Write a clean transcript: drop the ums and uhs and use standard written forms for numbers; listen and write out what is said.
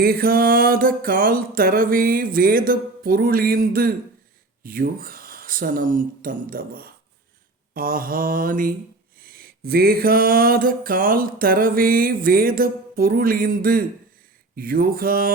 வேகாத கால் தரவே வேதப் பொருளீந்து யோகாசனம் தந்தவா. ஆஹானி வேகாத கால் தரவே வேதப் பொருளீந்து யோகா.